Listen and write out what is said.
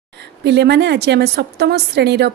ପିଲାମାନେ, ଆଜି ଆମେ ସପ୍ତମ ଶ୍ରେଣୀର।